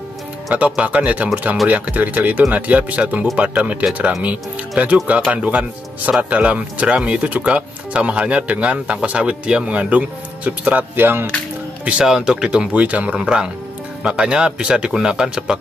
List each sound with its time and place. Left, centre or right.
0.6 s speech: right
11.0 s speech: right
11.8 s speech: right